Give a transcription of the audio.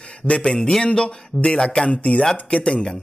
dependiendo de la cantidad que tengan.